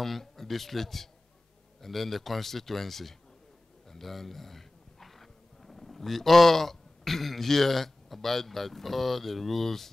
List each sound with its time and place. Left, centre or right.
0.0 s a man's voice: centre